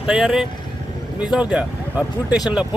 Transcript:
तयार आहे, तुम्ही जाऊ द्या. और पोलीस स्टेशनला फोन.